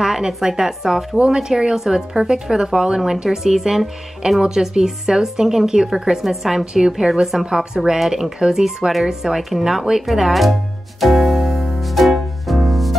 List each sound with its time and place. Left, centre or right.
0.0 s speech: centre
1.1 s speech: right; by 3.9 s centre
4.4 s speech: centre
11.0 s music: centre